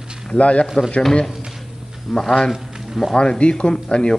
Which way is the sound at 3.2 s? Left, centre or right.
Left.